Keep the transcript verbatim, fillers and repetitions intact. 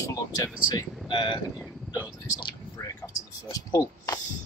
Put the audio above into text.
For longevity, uh, and you know that it's not going to break after the first pull.